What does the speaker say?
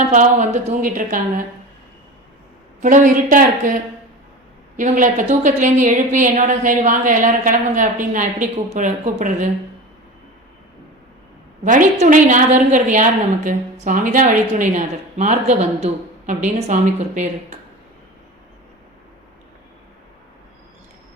பாவம் வந்து தூங்கிட்டு இருக்காங்க, இவ்வளவு இருட்டாக இருக்குது, இவங்களை இப்போ தூக்கத்துலேருந்து எழுப்பி என்னோட சரி வாங்க எல்லாரும் கிளம்புங்க அப்படின்னு நான் எப்படி கூப்பிடுறது? வழித்துணை நாதருங்கிறது யார் நமக்கு? சுவாமி தான் வழித்துணை நாதர். மார்க்க பந்து அப்படின்னு சுவாமிக்கு ஒரு பேர் இருக்கு.